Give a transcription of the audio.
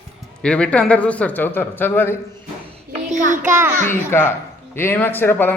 ఇక్కడ పెట్టి అందరు చూస్తారు, చదువుతారు. చదువు అది. పీక. పీక. ఏం అక్షర పదం?